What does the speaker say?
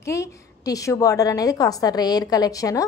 Tissue border అనేది కాస్త rare collection.